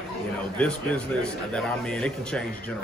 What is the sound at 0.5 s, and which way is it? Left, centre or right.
A man's voice, centre.